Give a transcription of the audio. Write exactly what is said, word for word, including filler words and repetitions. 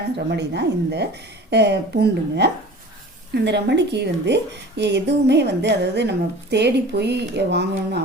Remedy தான் இந்த பூண்டுங்க. இந்த ரெமடிக்கு வந்து எதுவுமே வந்து அதாவது நம்ம தேடி போய் வாங்கணும்னு.